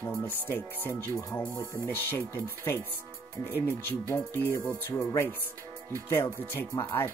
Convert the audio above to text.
No mistake, send you home with a misshapen face, an image you won't be able to erase. You failed to take my.